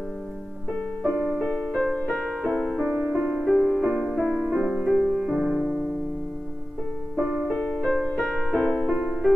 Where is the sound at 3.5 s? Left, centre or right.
Centre.